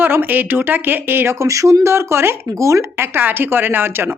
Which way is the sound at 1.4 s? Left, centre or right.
Right.